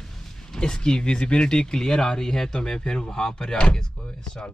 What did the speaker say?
इसकी visibility clear आ रही है तो मैं फिर वहाँ पर जाके इसको इंस्टॉल।